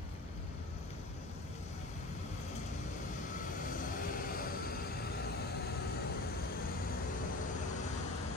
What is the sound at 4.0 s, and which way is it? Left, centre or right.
Vehicle, left.